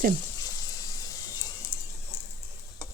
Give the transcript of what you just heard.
Dem.